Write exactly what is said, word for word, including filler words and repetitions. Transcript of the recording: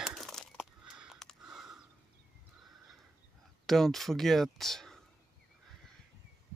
Don't forget.